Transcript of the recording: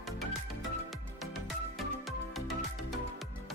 (no speech)